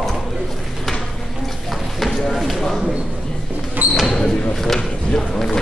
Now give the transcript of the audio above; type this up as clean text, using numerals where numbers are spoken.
Yep.